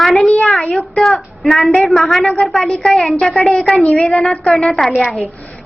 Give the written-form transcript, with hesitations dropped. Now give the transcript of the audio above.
माननीय आयुक्त नांदेड महानगरपालिका यांच्याकडे एका निवेदनात करण्यात आले आहे.